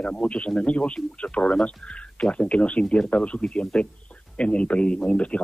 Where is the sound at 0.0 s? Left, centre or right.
Left.